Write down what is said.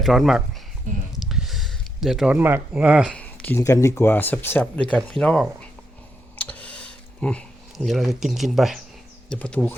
ร้อนมาก แดดร้อนมากกินกันดีกว่าแซ่บๆด้วยกันพี่น้อง เดี๋ยวเราจะกินกินไป เดี๋ยวประตู